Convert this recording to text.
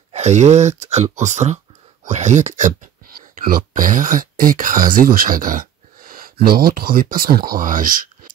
حياة الأسرة وحياة الأب. Le père, écrasé de chagrin, ne retrouvait pas son courage.